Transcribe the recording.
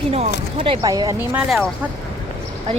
พี่น้องเขาได้ใบอันนี้มาแล้วเขา อัน